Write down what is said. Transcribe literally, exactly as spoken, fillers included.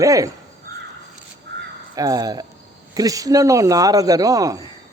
கிருஷ்ணனும் நாரதரும்.